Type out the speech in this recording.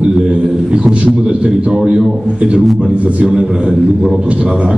Il consumo del territorio e dell'urbanizzazione lungo l'autostrada.